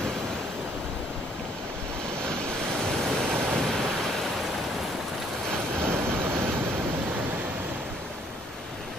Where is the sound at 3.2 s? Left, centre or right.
Centre.